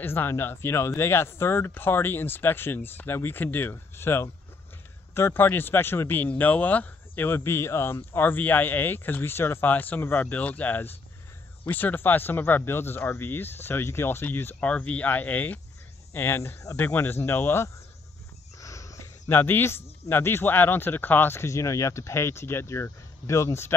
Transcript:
It's not enough. You know, they got third-party inspections that we can do. So third-party inspection would be NOAA. It would be RVIA, because we certify some of our builds as RVs. So you can also use RVIA, and a big one is NOAA. Now these will add on to the cost, because you know you have to pay to get your build inspected.